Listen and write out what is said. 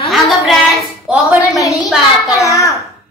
வாங்க friends, open பண்ணி பார்க்கலாம்.